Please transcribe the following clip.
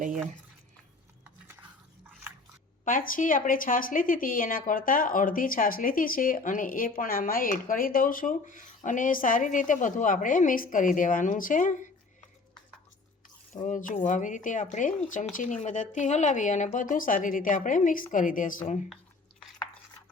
લઈએ. પાછી આપણે છાશ લીધી હતી એના કરતાં અડધી છાશ લીધી છે અને એ પણ આમાં એડ કરી દઉં છું અને સારી રીતે બધું આપણે મિક્સ કરી દેવાનું છે. તો જુઓ, આવી રીતે આપણે ચમચીની મદદથી હલાવી અને બધું સારી રીતે આપણે મિક્સ કરી દઈશું.